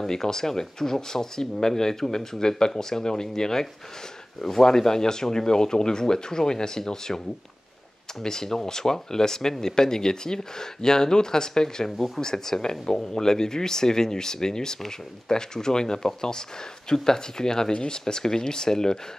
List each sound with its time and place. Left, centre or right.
0.0 s speech: centre
8.2 s speech: centre